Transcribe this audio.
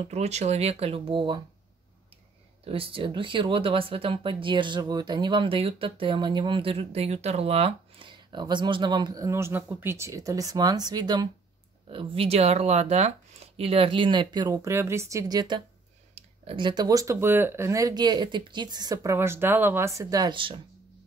Нутро человека любого. То есть духи рода вас в этом поддерживают. Они вам дают тотем, они вам дают орла. Возможно, вам нужно купить талисман с видом в виде орла, да, или орлиное перо приобрести где-то, для того, чтобы энергия этой птицы сопровождала вас и дальше.